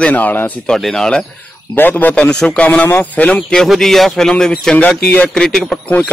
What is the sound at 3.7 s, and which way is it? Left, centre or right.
Speech, centre.